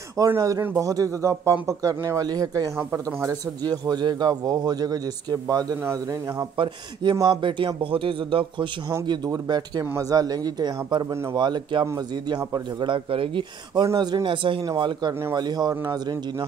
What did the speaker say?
और नाज़रीन बहुत ही ज़्यादा पंप करने वाली है कि यहाँ पर तुम्हारे साथ ये हो जाएगा वो हो जाएगा, जिसके बाद नाज़रीन यहाँ पर ये माँ बेटियाँ बहुत ही ज़्यादा खुश होंगी, दूर बैठ के मज़ा लेंगी कि यहाँ पर नवाल क्या मज़ीद यहाँ पर झगड़ा करेगी। और नाज़रीन ऐसा ही नवाल करने वाली है। और नाज़रीन जीना।